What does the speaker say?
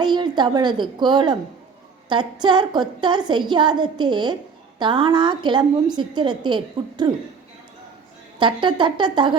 தவழுது கோலம். தச்சர் கொத்தர் செய்யாத தேர் தானாக் கிளம்பும் சித்திரத்தேர். புற்று. தட்ட தட்ட.